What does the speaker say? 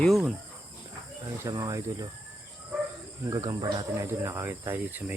Yun. Ayun sa mga idol oh. Yung gagamba natin idol, nakakita tayo dito sa may